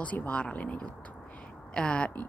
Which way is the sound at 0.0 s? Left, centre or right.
Left.